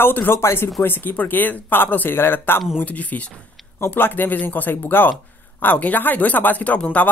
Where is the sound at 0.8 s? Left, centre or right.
Left.